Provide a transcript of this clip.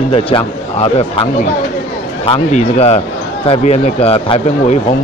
的江啊，这个塘底那个在边那个台风微风。